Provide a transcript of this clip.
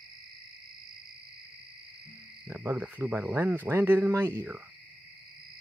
That bug that flew by the lens landed in my ear.